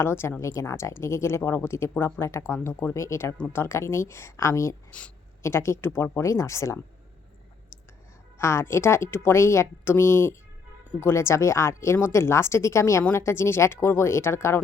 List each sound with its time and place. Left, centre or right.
0.0 s speech: left
4.9 s speech: centre
5.4 s speech: left
8.4 s speech: left